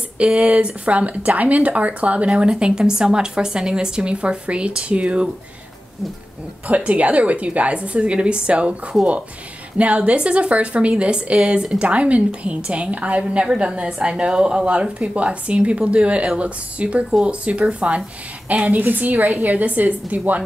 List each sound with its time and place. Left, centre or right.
0.2 s speech: right
6.7 s a woman's voice: right